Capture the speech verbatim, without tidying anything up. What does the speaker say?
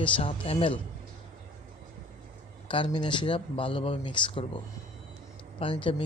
সাত M L Carmina syrup ভালোভাবে mix করব। পানিটা।